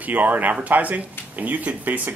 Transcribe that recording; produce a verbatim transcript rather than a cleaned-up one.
P R and advertising, and you could basically